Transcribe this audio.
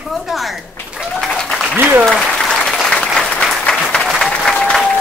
Bogart. Yeah.